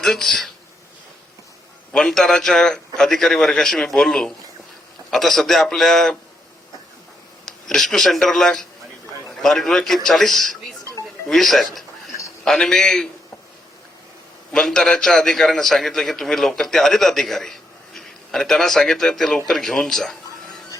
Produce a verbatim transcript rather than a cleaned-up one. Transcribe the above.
आजच वनताराच्या अधिकारी वर्गाशी मी बोललो. आता सध्या आपल्या रेस्क्यू सेंटरला मारिटूला किती, चाळीस वीस आहेत आणि मी वनताराच्या अधिकाऱ्यांना सांगितलं की तुम्ही लवकर, ते आलेत अधिकारी, आणि त्यांना सांगितलं ते लवकर घेऊन जा.